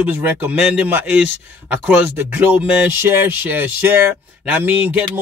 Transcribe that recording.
Is recommending my ish across the globe, man. Share, share, share. Now, I mean, get more.